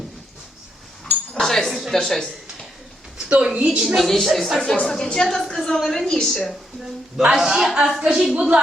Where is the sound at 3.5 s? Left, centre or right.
Right.